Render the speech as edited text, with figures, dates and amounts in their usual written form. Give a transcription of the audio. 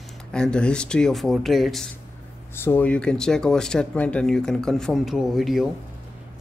and the history of our trades. So you can check our statement and you can confirm through our video.